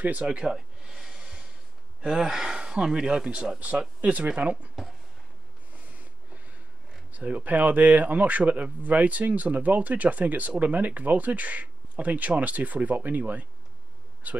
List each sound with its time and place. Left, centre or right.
0.0 s speech: right
0.5 s gasp: centre
2.0 s speech: centre
3.5 s a man's voice: right
7.1 s a man's voice: right